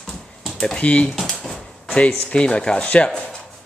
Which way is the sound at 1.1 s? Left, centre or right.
Centre.